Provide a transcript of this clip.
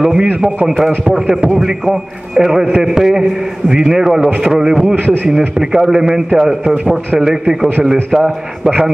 Lo mismo con transporte público, RTP, dinero a los trolebuses, inexplicablemente a transportes eléctricos se le está bajando.